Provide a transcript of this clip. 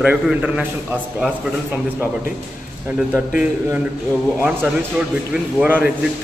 Drive to international hospital from this property and 30 and on service road between ORR exit.